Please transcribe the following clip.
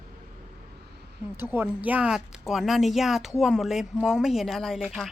ทุกคนหญ้าก่อนหน้านี้หญ้าท่วมหมดเลย มองไม่เห็นอะไรเลยค่ะ